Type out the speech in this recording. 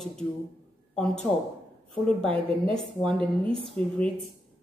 To do on top, followed by the next one, the least favorite.